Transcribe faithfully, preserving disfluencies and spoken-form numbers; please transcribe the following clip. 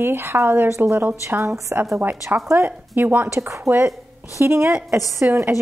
See how there's little chunks of the white chocolate? You want to quit heating it as soon as